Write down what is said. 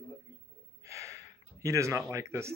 He does not like this.